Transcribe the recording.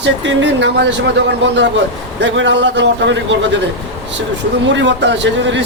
সে 3 দিন নামাজের সময় দোকান বন্ধ রাখবো, দেখবেন আল্লাহ তাআলা অটোমেটিক বরকত দেবে। শুধু মুড়ি ভর্তা না, সে যদি।